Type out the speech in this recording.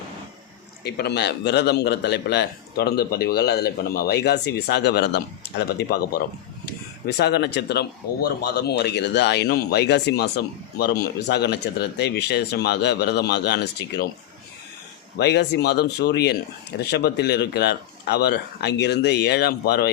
இப்போ நம்ம விரதம்ங்கிற தலைப்பில் தொடர்ந்து பதிவுகள். அதில் இப்போ நம்ம வைகாசி விசாக விரதம் அதை பற்றி பார்க்க போகிறோம். விசாக நட்சத்திரம் ஒவ்வொரு மாதமும் வருகிறது. ஆயினும் வைகாசி மாதம் வரும் விசாக நட்சத்திரத்தை விசேஷமாக விரதமாக அனுஷ்டிக்கிறோம். வைகாசி மாதம் சூரியன் ரிஷபத்தில் இருக்கிறார். அவர் அங்கிருந்து ஏழாம் பார்வை.